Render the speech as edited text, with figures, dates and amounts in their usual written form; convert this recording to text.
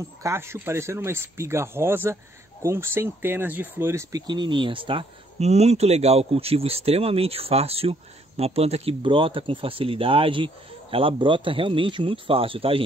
Um cacho parecendo uma espiga rosa com centenas de flores pequenininhas, tá? Muito legal, cultivo extremamente fácil, uma planta que brota com facilidade, ela brota realmente muito fácil, tá, gente?